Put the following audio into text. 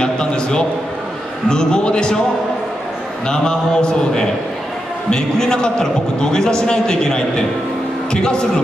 やったんですよ。無謀でしょ、生放送で。めくれなかったら僕土下座しないといけないって、怪我するの。